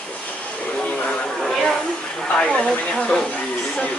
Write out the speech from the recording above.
ตายแล้วใช่ไหมเนี่ย